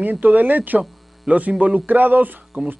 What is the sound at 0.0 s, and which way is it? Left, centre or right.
Speech, right.